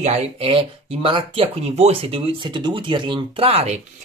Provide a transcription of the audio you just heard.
È in malattia, quindi voi siete dovuti rientrare.